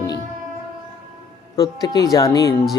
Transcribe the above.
প্রত্যেকেই জানেন যে।